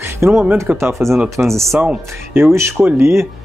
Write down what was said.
E no momento que eu estava fazendo a transição, eu escolhi